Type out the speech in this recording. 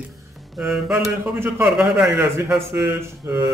بله، خب اینجا کارگاه رنگرزی هستش.